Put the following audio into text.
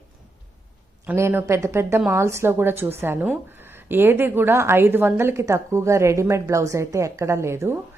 నేను పెద్ద పెద్ద మాల్స్లో కూడా చూశాను, ఏది కూడా 500కి తక్కువగా రెడీమేడ్ బ్లౌజ్ అయితే ఎక్కడా లేదు.